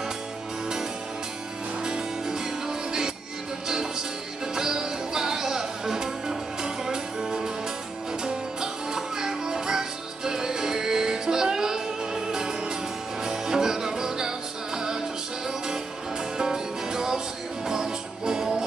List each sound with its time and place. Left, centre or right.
1.9 s music: centre
4.6 s music: centre
16.3 s music: centre